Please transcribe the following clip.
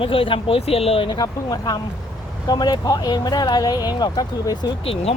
ไม่เคยทำโป๊ยเซียนเลยนะครับเพิ่งมาทำ ก็ไม่ได้เพาะเองไม่ได้อะไรเลยเองหรอกก็คือไปซื้อกิ่งเข้า